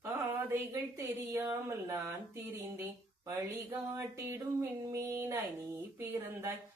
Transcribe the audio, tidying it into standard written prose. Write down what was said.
பாதைகள் தெரியாமல் நான் திரிந்தேன், வழிகாட்டிடும் விண்மீனாய் நீ பிறந்தாய்.